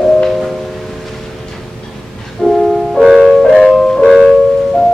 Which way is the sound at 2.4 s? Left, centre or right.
Centre.